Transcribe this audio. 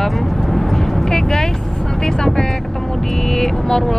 Oke guys, nanti sampai ketemu di Morula.